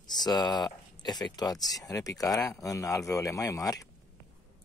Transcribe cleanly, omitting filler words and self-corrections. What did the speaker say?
Să efectuați repicarea în alveole mai mari.